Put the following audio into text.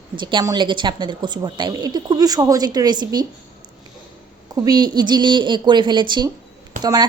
যে কেমন লেগেছে আপনাদের কচু ভর্তা। এটি খুবই সহজ একটা রেসিপি, খুবই ইজিলি করে ফেলেছি। তো আমার।